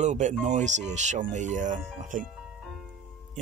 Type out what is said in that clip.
A little bit noisy-ish on the, I think, you